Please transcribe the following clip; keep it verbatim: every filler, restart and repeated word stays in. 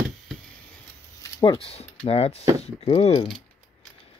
Works. That's good.